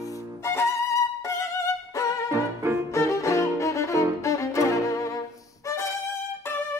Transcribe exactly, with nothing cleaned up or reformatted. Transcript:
(no speech)